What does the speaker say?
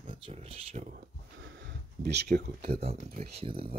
Đorđevića u Biškeku te davne 2020.